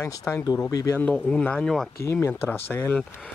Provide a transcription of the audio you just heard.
Einstein duró viviendo un año aquí mientras él